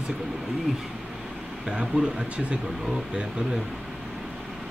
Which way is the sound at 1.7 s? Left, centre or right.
Centre.